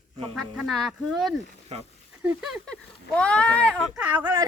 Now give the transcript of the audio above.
เขาพัฒนาขึ้น ครับ โอ้ยออกข่าวกันเลย